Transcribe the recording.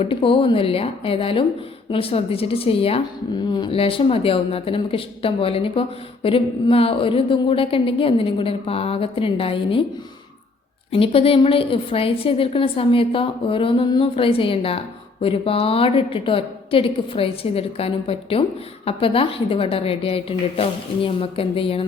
പൊട്ടി പോവൊന്നുമില്ല. ഏതായാലും നിങ്ങൾ ശ്രദ്ധിച്ചിട്ട് ചെയ്യുക. ലേശം മതിയാവും. എന്നാൽ തന്നെ നമുക്ക് ഇഷ്ടം പോലെ. ഇനിയിപ്പോൾ ഒരു ഇതും കൂടെ ഒക്കെ ഉണ്ടെങ്കിൽ ഒന്നിനും കൂടെ പാകത്തിനുണ്ടായിനി. ഇനിയിപ്പോൾ ഇത് നമ്മൾ ഫ്രൈ ചെയ്തെടുക്കുന്ന സമയത്തോ ഓരോന്നൊന്നും ഫ്രൈ ചെയ്യണ്ട, ഒരുപാട് ഇട്ടിട്ട് ഒറ്റയടിക്ക് ഫ്രൈ ചെയ്തെടുക്കാനും പറ്റും. അപ്പോൾ ഇതാ ഇതിവിടെ റെഡി ആയിട്ടുണ്ട് കേട്ടോ. ഇനി നമുക്ക് എന്ത് ചെയ്യണം?